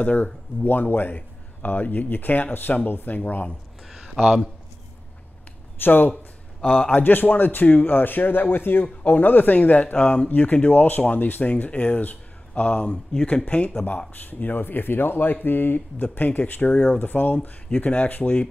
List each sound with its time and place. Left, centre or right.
0.0 s speech: left
3.9 s a sound: centre
5.8 s speech: left
6.6 s speech: left
6.9 s speech: left
9.0 s speech: left
9.9 s speech: left
10.3 s speech: left
13.8 s speech: left
17.7 s speech: left